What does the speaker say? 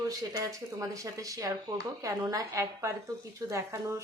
তো সেটা আজকে তোমাদের সাথে শেয়ার করব, কেননা একবারে তো কিছু দেখানো